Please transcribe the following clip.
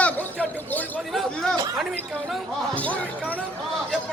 108 கோடி போதினும் அணுவை காணும், பூர்வை காணும்.